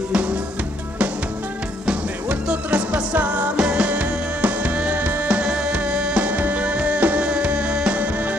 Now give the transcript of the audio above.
Me he vuelto traspasable.